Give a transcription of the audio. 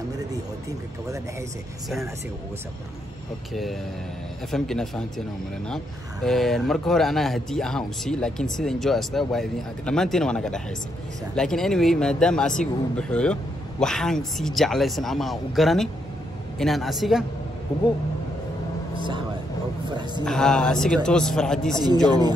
Kaamiradii oo tiimka kawada dhexaysa inaan asiga uga safarno. Okay, FM kina fahanteen oo malinaa. Marka hore anaa haddii ahaan u sii, laakiin sida enjoy asta waa idin dhammaanteena waa naga dhexaysay. Laakiin anyway, maadaama asiga uu baxooyo, waxaan sii jeclaysan ama aan u garani inaan asiga ugu Sax waay, oo ku faraxsan. Ha, asiga toos farxadiisa enjoy.